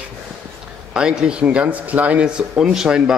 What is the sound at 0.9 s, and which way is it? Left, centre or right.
Speech, centre.